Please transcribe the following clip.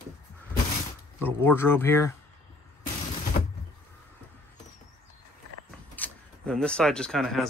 Little wardrobe here. Then this side just kind of has